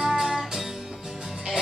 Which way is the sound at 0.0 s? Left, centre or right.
Centre.